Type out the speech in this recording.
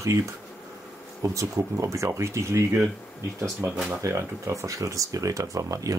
Um zu gucken, ob ich auch richtig liege. Nicht, dass man dann nachher ein total verstörtes Gerät hat, weil man